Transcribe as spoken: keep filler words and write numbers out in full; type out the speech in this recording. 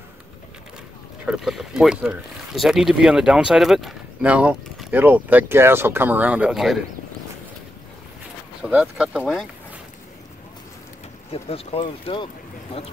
Try to put the Wait, fuse there. does that need to be on the downside of it? No, it'll, that gas will come around it and light Okay. it. So that's cut to length. Get this closed up. That's